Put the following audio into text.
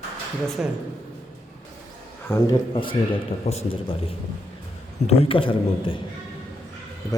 ঠিক আছে, 100% একটা পছন্দের বাড়ি, 2 কাঠার মধ্যে।